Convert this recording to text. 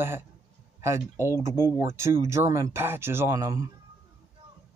That had old World War II German patches on them.